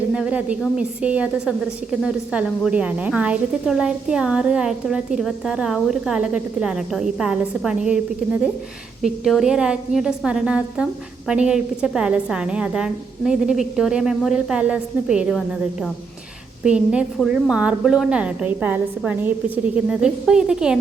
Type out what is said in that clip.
വരുന്നവരധികം miss ചെയ്യാതെ സന്ദർശിക്കുന്ന ഒരു സ്ഥലം കൂടിയാണ്. 1906 1926 ആ ഒരു കാലഘട്ടത്തിലാണ് കേട്ടോ ഈ പാലസ് പണി കഴിപ്പിക്കുന്നത്. വിക്ടോറിയ രാജ്ഞിയുടെ സ്മരണാർത്ഥം പണി കഴിപ്പിച്ച പാലസാണ്. അതാണ് ഇതിന് Victoria memorial palace എന്ന് പേര് വന്നത് കേട്ടോ. പിന്നെ ഫുൾ മാർബിൾ കൊണ്ടാണ് കേട്ടോ ഈ പാലസ് പണി കഴിപ്പിച്ചിരിക്കുന്നത്. ഇപ്പോൾ ഇത് കേന്ദ്ര